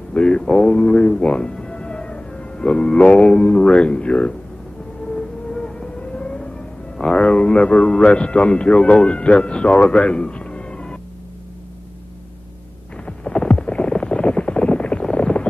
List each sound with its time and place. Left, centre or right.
0.1 s a man's voice: left
5.1 s siren: centre
7.0 s a man's voice: centre
13.0 s a sound: centre
15.1 s boat: left